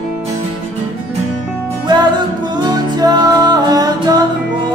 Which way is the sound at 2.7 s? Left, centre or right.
Centre.